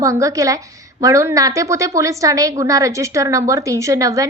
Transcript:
भंग केलाय म्हणून नातेपुते पोलीस ठाणे गुन्हा रजिस्टर नंबर 399.